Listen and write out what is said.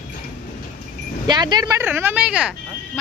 ಎರಡೆರಡು ಮಾಡ್ರ ಮಮ್ಮ ಈಗ.